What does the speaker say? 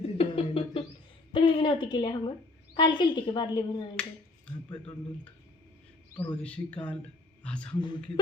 तुम्ही बी नव्हती केली आंघोळ? काल केली की बादली भरून आणली. हातपाय तोंड धुतलं. परवा दिवशी, काल, आज आंघोळ केली.